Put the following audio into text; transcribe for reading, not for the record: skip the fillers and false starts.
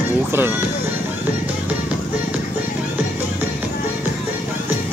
Woofer.